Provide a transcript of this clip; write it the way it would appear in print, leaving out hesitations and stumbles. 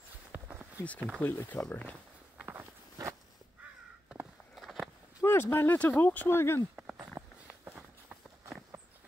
He's completely covered. Where's my little Volkswagen?